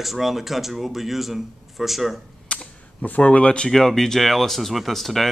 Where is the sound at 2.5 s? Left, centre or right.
Centre.